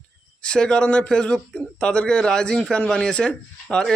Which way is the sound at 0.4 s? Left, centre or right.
Centre.